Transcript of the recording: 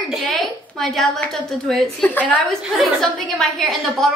Day, my dad left up the toilet seat and I was putting something in my hair and the bottle